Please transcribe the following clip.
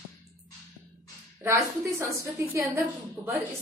राजपूती संस्कृति के अंदर घुघबर इस